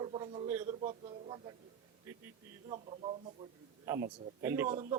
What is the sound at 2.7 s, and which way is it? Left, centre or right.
A man's voice, centre.